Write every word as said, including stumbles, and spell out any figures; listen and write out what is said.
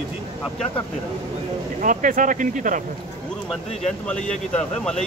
थी, आप क्या करते रहे? आपका इशारा किन की तरफ है? पूर्व मंत्री जयंत मलैया की तरफ है। मलैया।